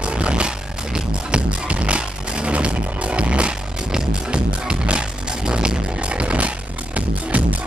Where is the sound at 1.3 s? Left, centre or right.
Right.